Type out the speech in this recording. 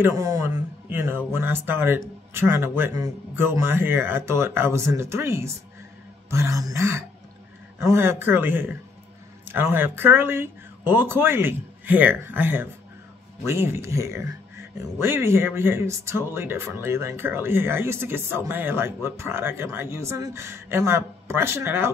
Later on, you know, when I started trying to wet and go my hair, I thought I was in the threes, but I'm not. I don't have curly hair. I don't have curly or coily hair. I have wavy hair. And wavy hair behaves totally differently than curly hair. I used to get so mad, like, what product am I using? Am I brushing it out?